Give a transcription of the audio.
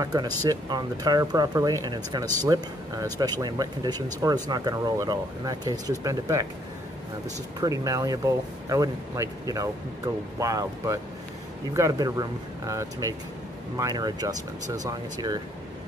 Going to sit on the tire properly and it's going to slip, especially in wet conditions, or it's not going to roll at all. In that case, just bend it back. This is pretty malleable. I wouldn't, like, you know, go wild, but you've got a bit of room to make minor adjustments as long as you're